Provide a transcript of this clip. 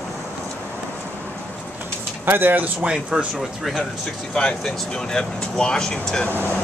Hi there, this is Wayne Purser with 365 Things to Do in Edmonds, Washington.